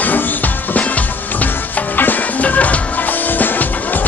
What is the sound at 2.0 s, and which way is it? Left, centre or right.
Music, left.